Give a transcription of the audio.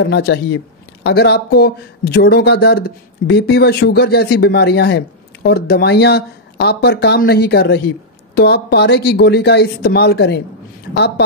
करना चाहिए। अगर आपको जोड़ों का दर्द, बीपी व शुगर जैसी बीमारियां हैं और दवाइयां आप पर काम नहीं कर रही तो आप पारे की गोली का इस्तेमाल करें। आप।